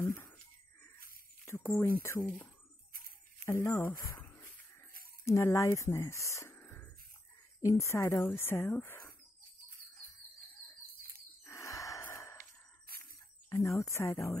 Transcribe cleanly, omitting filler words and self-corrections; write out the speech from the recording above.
To go into a love, an aliveness inside ourselves and outside our.